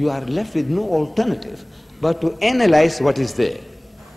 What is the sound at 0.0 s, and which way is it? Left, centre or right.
A man's voice, centre.